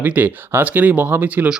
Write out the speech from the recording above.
দাবিতে আজকের এই মহামিছিল।